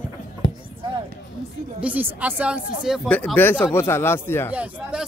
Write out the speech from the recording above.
This is Hassan Sise from Best supporter last year. Yes, best.